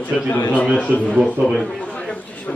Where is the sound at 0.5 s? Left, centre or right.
Left.